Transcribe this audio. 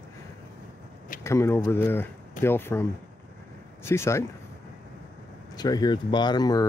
Coming over the hill from Seaside. It's right here at the bottom where